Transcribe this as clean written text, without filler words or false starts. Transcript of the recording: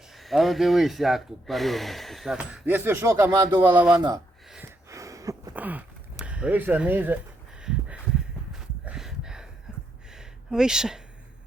А ну дивись, як тут по рівності. Щас. Якщо що, командувала вона. Вище, ниже. Вище.